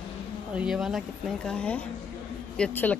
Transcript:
और ये वाला कितने का है? ये अच्छा लगता।